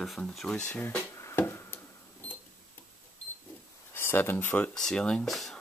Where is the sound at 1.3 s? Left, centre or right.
Left.